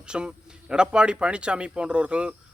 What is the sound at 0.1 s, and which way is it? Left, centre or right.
Speech, right.